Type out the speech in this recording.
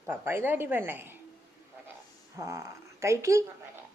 പപ്പായ താടി പെണ്ണേ. ആ, കഴിക്ക്.